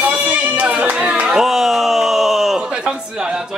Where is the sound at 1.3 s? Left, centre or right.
Centre.